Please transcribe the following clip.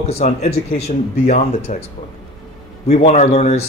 Focus on education beyond the textbook. We want our learners